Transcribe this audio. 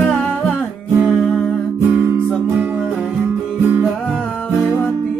Segalanya, semua yang kita lewati.